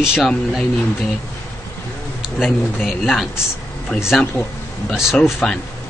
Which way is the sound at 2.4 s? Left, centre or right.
Centre.